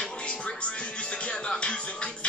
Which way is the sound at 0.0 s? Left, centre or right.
Left.